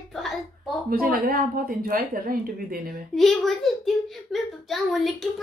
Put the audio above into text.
मुझे लग रहा है आप बहुत एंजॉय कर रहे हैं इंटरव्यू देने में। जी, वो मैं।